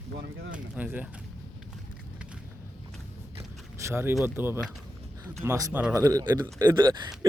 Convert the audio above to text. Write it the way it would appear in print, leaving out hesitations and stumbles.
এই যে সারিবদ্ধভাবে মাছ মারার।